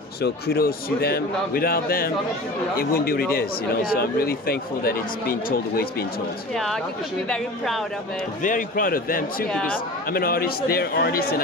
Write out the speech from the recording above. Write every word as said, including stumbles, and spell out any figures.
So kudos to them. Without them, it wouldn't be what it is, you know. So I'm really thankful that it's being told the way it's being told. Yeah, you could be very proud of it. Very proud of them too, Yeah. because I'm an artist, they're artists, and